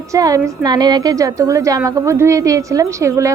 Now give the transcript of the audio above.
আর আমি স্নানের আগে যতগুলো জামা কাপড় ধুয়ে দিয়েছিলাম সেগুলো।